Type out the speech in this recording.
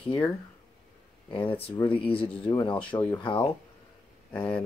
Here, and it's really easy to do, and I'll show you how. And